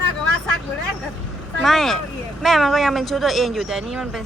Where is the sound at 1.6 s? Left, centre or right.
Centre.